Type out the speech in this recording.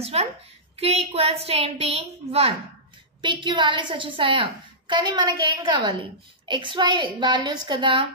1, Q equals to ఏంటి? 1. PQ values వచ్చేసాయా? కానీ మనకేం కావాలి? XY values కదా.